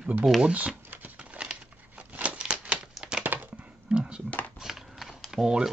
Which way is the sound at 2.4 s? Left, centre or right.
Centre.